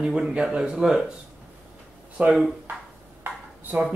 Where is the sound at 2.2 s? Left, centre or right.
Right.